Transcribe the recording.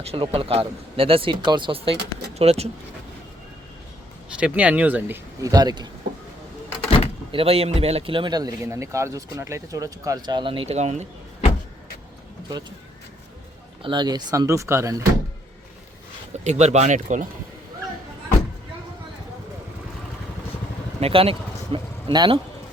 లక్షల రూపాయల car. Leather seat covers వస్తాయి, చూడొచ్చు. స్టెప్నీ అన్యూజ్ అండి ఈ కారుకి. 28,000 కిలోమీటర్లు తిరిగిందండి కారు. చూసుకున్నట్లయితే చూడొచ్చు, కారు చాలా నీట్గా ఉంది, చూడొచ్చు. అలాగే sun roof car అండి. एक बार బానెట్ खोलो. మెకానిక్ నాను.